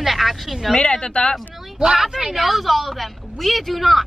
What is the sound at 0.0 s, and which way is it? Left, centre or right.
Speech, centre.